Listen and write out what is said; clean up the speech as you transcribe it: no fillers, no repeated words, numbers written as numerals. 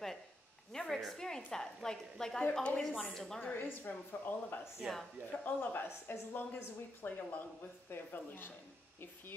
But I've never experienced that. Like I've always wanted to learn. There is room for all of us. Yeah. For all of us, as long as we play along with the evolution. If you